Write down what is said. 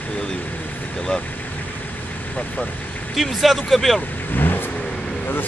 Foi ali, daquele lado. Lado de fora. Time Zé do Cabelo.